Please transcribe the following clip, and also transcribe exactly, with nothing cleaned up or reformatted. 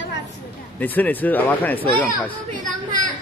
你吃你吃，爸爸看你吃我就很开心。